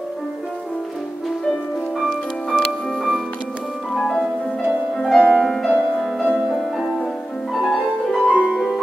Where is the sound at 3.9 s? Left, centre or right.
Centre.